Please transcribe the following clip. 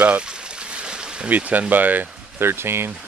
About maybe 10 by 13.